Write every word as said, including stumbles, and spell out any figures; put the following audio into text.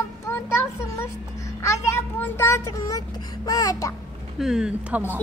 Bundan sıkmış. Anne bundan sıkmış. Bana. Hmm, tamam.